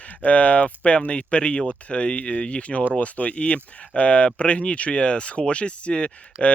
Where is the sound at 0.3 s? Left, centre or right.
Left.